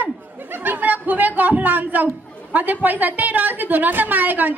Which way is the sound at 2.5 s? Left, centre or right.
Right.